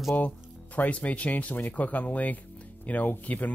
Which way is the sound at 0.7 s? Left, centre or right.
Left.